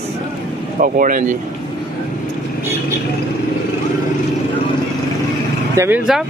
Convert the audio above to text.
पकौड़े जी। जमील साहब।